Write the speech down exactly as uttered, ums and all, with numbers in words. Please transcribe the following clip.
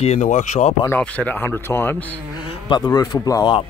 In the workshop, I know I've said it a hundred times, but the roof will blow up.